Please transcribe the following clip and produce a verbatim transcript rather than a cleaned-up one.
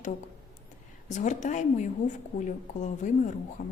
Згортаємо його в кулю коловими рухами.